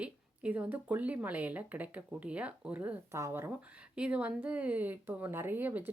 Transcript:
இது வந்து கொல்லிமலையில் கிடைக்கக்கூடிய ஒரு தாவரம். இது வந்து இப்போ நிறைய.